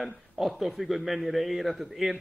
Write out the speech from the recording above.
Attól függ, hogy mennyire érett,